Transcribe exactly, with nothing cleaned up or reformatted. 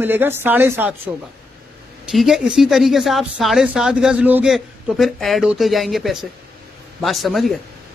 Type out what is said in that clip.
मिलेगा साढ़े सात सौ का, ठीक है। इसी तरीके से आप साढ़े सात गज लोगे तो फिर ऐड होते जाएंगे पैसे, बात समझ गए।